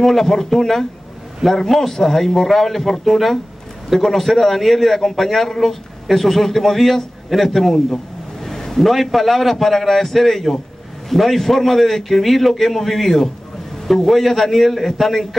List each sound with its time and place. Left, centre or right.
0.0 s a man's voice: centre